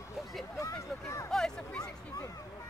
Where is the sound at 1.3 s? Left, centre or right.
Centre.